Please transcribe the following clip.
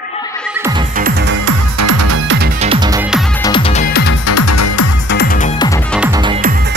(no speech)